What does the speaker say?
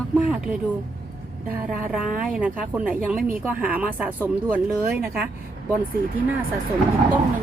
มากๆเลยดู ดาราร้ายนะคะ คนไหนยังไม่มีก็หามาสะสมด่วนเลยนะคะ บอนสีที่น่าสะสมอีกต้นหนึ่ง